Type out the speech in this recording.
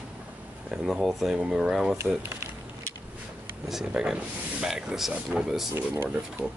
And the whole thing will move around with it. Let's see if I can back this up a little bit. This is a little bit more difficult.